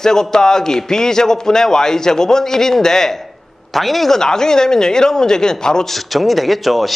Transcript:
X제곱 더하기 b제곱분의 y제곱은 1인데 당연히 이거 나중에 되면요. 이런 문제 그냥 바로 정리되겠죠.